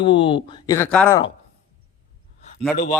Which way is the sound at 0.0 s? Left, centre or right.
Centre.